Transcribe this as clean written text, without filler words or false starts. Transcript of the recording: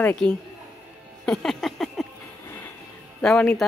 De aquí. Está bonita.